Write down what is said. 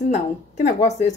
Não. Que negócio é esse?